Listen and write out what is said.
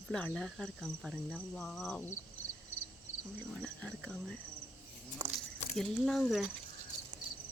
எவ்வளோ அழகாக இருக்காங்க பாருங்களேன். வாவ், அவ்வளோ அழகாக இருக்காங்க எல்லாங்க.